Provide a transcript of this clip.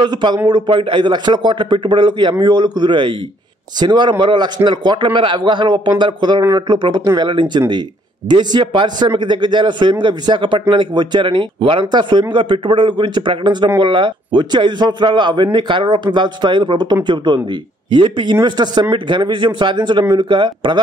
రోజు 13.5 లక్షల కోట్ల పెట్టుబడులకు ఎంఓయూలు కుదిరాయి. శనివారం మరో 1.5 లక్షల కోట్ల మేర అవగాహన ఒప్పందాలు కుదరనున్నట్లు ప్రభుత్వం వెల్లడించింది. దేశీయ పారిశ్రామిక దిగ్గజాలు స్వయంగా విశాఖపట్నానికి వచ్చారని, వారంతా స్వయంగా పెట్టుబడుల గురించి ప్రకటించడం వల్ల వచ్చే 5 సంవత్సరాల్లో అవన్నీ కార్యరూపం దాల్చుతాయని ప్రభుత్వం చెబుతోంది. AP investors summit ఘన విజయం సాధించడం వెనుక ప్రధాన